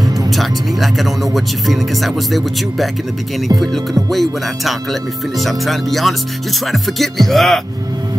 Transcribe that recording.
Don't talk to me like I don't know what you're feeling, 'cause I was there with you back in the beginning. Quit looking away when I talk and let me finish. I'm trying to be honest. You're trying to forget me.